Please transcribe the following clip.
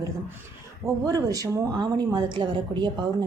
விரதம். ஒவ்வொரு வருஷமும் ஆவணி மாதத்தில் வரக்கூடிய பௌர்ணமி.